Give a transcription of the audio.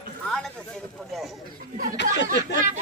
ஆனந்த சிரிப்புங்க.